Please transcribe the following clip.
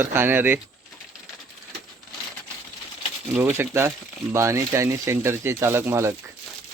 खाणारे बघू शकता, बानी चायनीज सेंटरचे चालक मालक.